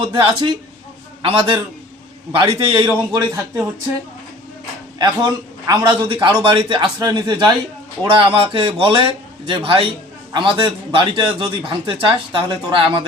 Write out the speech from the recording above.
মধ্যে আছি, আমাদের বাড়িতেই এইরকম করেই থাকতে হচ্ছে। এখন আমরা যদি কারো বাড়িতে আশ্রয় নিতে যাই, ওরা আমাকে বলে যে ভাই, আমাদের বাড়িটা যদি ভাঙতে চাস তাহলে তোরা আমাদের।